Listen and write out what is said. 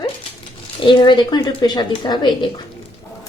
এইভাবে দেখুন একটু প্রেশার দিতে হবে, এই দেখুন।